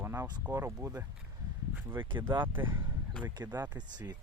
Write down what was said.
Вона скоро буде викидати цвіт.